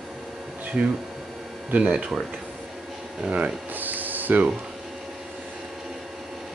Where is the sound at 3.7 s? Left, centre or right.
Right.